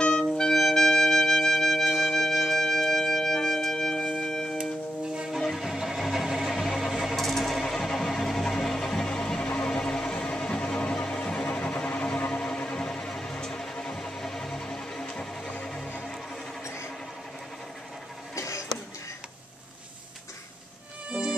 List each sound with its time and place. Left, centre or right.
0.0 s music: centre
0.4 s music: centre
5.0 s music: centre
5.6 s music: centre
5.9 s a sound: centre
6.8 s music: centre; by 11.4 s left
11.4 s a sound: left
12.3 s a sound: left
13.1 s music: centre
21.1 s music: right